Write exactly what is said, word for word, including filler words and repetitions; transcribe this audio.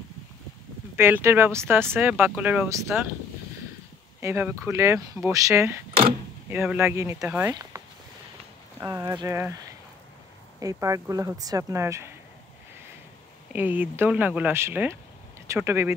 বেল্টের ব্যবস্থা আছে, বাকলের ব্যবস্থা, এইভাবে খুলে বসে এইভাবে লাগিয়ে নিতে হয়। আর এই পার্কগুলো হচ্ছে আপনার এই দোলনাগুলো আসলে ছোট বেবি।